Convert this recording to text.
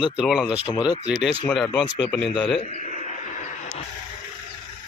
வந்து திருவலம் கஸ்டமர் 3 டேஸ்க்கு முன்னாடி அட்வான்ஸ் பே பண்ணியிருந்தார்.